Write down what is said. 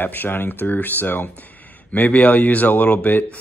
Shining through, so maybe I'll use a little bit.